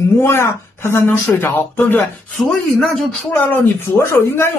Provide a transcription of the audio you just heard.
摸呀，他才能睡着，对不对？所以那就出来了，你左手应该用。